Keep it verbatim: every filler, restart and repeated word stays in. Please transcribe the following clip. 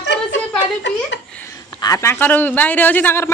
ସିଏ ପାଣି ପିଏ। ଆଉ ତାଙ୍କର ବାହିରେ ଅଛି, ତାଙ୍କର।